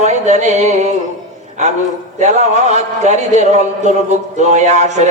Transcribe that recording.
ময়দানে আমি তেলাওয়াতকারীদের অন্তর্ভুক্ত হয়ে হাশরের।